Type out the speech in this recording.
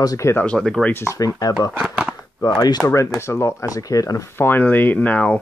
I was a kid, that was like the greatest thing ever. But I used to rent this a lot as a kid, and finally now